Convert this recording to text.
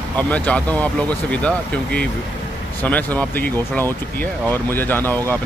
अब मैं चाहता हूँ आप लोगों से विदा, क्योंकि समय समाप्ति की घोषणा हो चुकी है और मुझे जाना होगा।